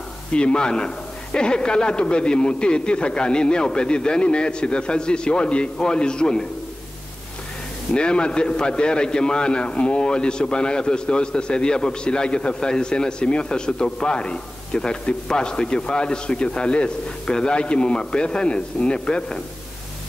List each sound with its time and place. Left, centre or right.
0.3 s a man's voice: left
7.9 s a man's voice: centre